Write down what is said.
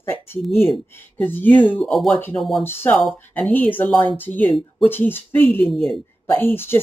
Affecting you, because you are working on oneself and he is aligned to you, which he's feeling you, but he's just